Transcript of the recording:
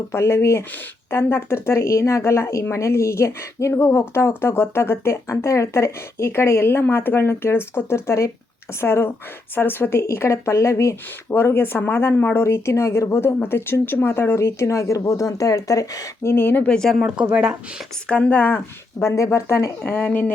ಪಲ್ಲವಿ ತಂದು ಹಾಕ್ತಿರ್ತಾರೆ. ಏನಾಗಲ್ಲ, ಈ ಮನೇಲಿ ಹೀಗೆ, ನಿನಗೂ ಹೋಗ್ತಾ ಹೋಗ್ತಾ ಗೊತ್ತಾಗುತ್ತೆ ಅಂತ ಹೇಳ್ತಾರೆ. ಈ ಕಡೆ ಎಲ್ಲ ಮಾತುಗಳನ್ನ ಕೇಳಿಸ್ಕೊತಿರ್ತಾರೆ ಸರಸ್ವತಿ. ಈ ಕಡೆ ಪಲ್ಲವಿ ವರುಗೆ ಸಮಾಧಾನ ಮಾಡೋ ರೀತಿನೂ ಆಗಿರ್ಬೋದು ಮತ್ತು ಚುಂಚು ಮಾತಾಡೋ ರೀತಿನೂ ಆಗಿರ್ಬೋದು ಅಂತ ಹೇಳ್ತಾರೆ. ನೀನೇನು ಬೇಜಾರು ಮಾಡ್ಕೋಬೇಡ, ಸ್ಕಂದ ಬಂದೇ ಬರ್ತಾನೆ ನಿನ್ನ.